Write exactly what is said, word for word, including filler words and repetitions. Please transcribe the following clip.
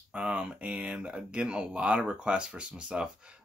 Um, and I'm getting a lot of requests for some stuff.